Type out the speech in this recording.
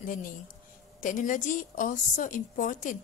Learning. Technology also important.